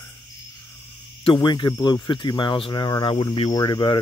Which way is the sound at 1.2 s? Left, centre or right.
Left.